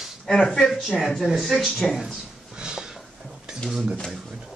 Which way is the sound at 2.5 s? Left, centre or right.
Centre.